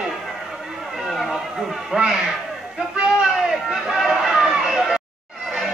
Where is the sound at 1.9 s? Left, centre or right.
Centre.